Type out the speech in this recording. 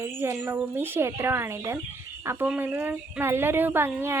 ജന്മഭൂമി ക്ഷേത്രമാണിത്. അപ്പം ഇത് നല്ലൊരു ഭംഗിയാണ്.